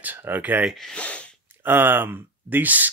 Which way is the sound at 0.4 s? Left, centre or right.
Right.